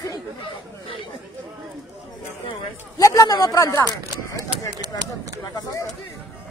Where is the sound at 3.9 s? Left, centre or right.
Right.